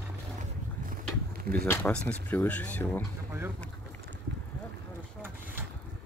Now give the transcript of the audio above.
Безопасность превыше всего.